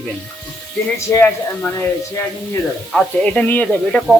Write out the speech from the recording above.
তিনি সে আসে, মানে সে এসে নিয়ে যাবে। আচ্ছা, এটা নিয়ে যাবে। এটা।